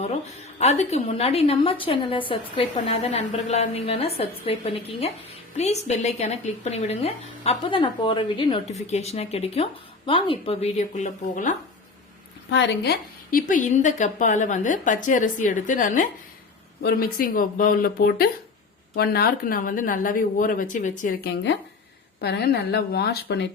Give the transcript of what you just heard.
வரும். அதுக்கு முன்னாடி நம்ம சேனலை சப்ஸ்கிரைப் பண்ணாத நண்பர்களா இருந்தீங்கன்னா சப்ஸ்கிரைப் பண்ணிக்கிங்க. ப்ளீஸ் பெல் ஐக்கானை கிளிக் பண்ணி விடுங்க. அப்போதான் நான் போற வீடியோ நோட்டிபிகேஷனா கிடைக்கும். வாங்க இப்போ வீடியோக்குள்ள போகலாம். பாருங்க, இப்போ இந்த கப்பால வந்து பச்சை அரிசி எடுத்து நான் ஒரு மிக்சிங் பவுல்ல போட்டு 1 ஹவருக்கு நான் வந்து நல்லாவே ஊற வச்சு வச்சிருக்கேங்க. பாருங்க, நல்லா வாஷ் பண்ணிட்டு.